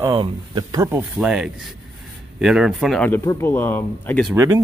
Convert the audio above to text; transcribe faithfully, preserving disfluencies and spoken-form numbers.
Um, the purple flags that are in front of, are the purple, um, I guess, ribbons.